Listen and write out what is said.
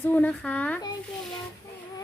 สู้นะคะ สู้ๆนะคะ